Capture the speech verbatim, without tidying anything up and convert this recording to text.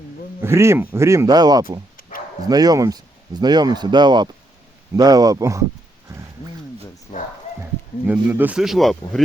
Грім, Грім, дай лапу. Знайомимося, знайомимося, дай лапу. Дай лапу. Не, не дасиш лапу? Грім.